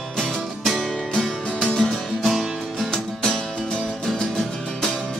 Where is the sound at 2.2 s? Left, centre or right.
Centre.